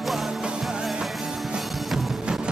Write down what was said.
ว่าไง